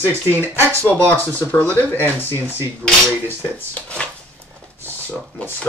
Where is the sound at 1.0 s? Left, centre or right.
Centre.